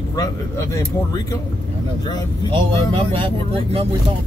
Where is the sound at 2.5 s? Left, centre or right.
Right.